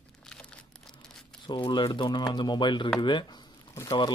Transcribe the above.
So உள்ளே எடுத்த உடனே வந்து மொபைல் இருக்குது ஒரு கவரில்.